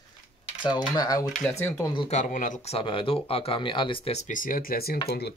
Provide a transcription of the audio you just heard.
تا هما عاود 30 طن الكربون هاد القصاب هادو اكامي اليستير spécial 30 طن.